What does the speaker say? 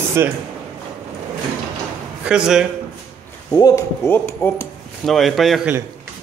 Хз. Оп, оп, оп. Давай, поехали.